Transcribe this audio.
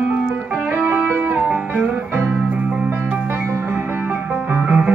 (no speech)